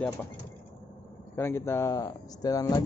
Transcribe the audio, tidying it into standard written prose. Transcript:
Apa? Sekarang kita setelan lagi.